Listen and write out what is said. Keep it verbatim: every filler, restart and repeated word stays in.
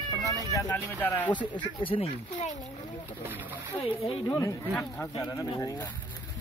नहीं, नाली में जा रहा है। ऐसे ऐसे ऐसे नहीं। नहीं नहीं। धंस जा रहा है ना बेचारी का।